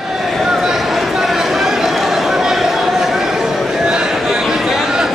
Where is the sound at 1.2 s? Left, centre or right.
Centre.